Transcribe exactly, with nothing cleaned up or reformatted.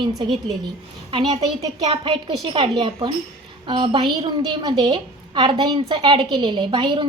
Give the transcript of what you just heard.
Inch घेतलेली. आणि आता इथे कॅप हाईट कशी काढली आपण? बाही रुंदीमध्ये अर्धा इंच ॲड केलेलं आहे. बाही रुंदी.